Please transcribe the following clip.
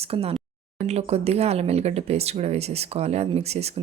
దాంట్లో కొద్దిగా అల్లం ఎల్లిగడ్డ పేస్ట్ కూడా వేసేసుకోవాలి. అది మిక్స్ చేసుకున్న.